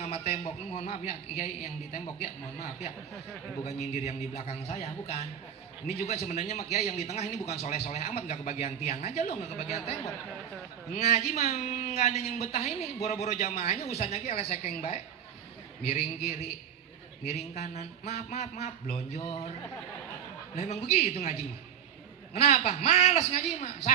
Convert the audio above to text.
Sama tembok. Mohon maaf ya, Kiai yang di tembok ya, mohon maaf ya. Bukan nyindir yang di belakang saya, bukan. Ini juga sebenarnya mah Kiai yang di tengah ini bukan soleh-soleh amat, nggak kebagian tiang aja lo, nggak kebagian tembok. Ngaji mah nggak ada yang betah ini, boro-boro jamaahnya usahanya ki elesekeng baik. Miring kiri, miring kanan, maaf, maaf, maaf, blonjor. Nah emang begitu ngaji mah. Kenapa? Males ngaji mah.